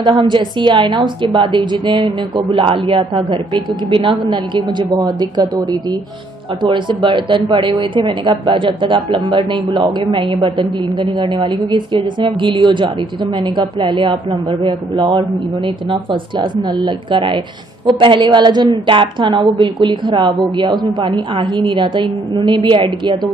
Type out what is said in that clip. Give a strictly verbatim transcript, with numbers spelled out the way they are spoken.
तो हम जैसे ही आए ना उसके बाद देवजीत ने इनको बुला लिया था घर पे, क्योंकि बिना नल के मुझे बहुत दिक्कत हो रही थी और थोड़े से बर्तन पड़े हुए थे। मैंने कहा जब तक आप प्लम्बर नहीं बुलाओगे मैं ये बर्तन क्लीन नहीं करने वाली, क्योंकि इसकी वजह से मैं गीली हो जा रही थी। तो मैंने कहा पहले आप प्लम्बर भैया को बुलाओ, और इन्होंने इतना फर्स्ट क्लास नल लग कर आए। वो पहले वाला जो टैप था ना वो बिल्कुल ही ख़राब हो गया, उसमें पानी आ ही नहीं रहा था। इन्होंने भी ऐड किया तो।